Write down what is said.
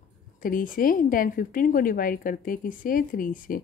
3 से। Then 15 को divide करते हैं किससे, 3 से।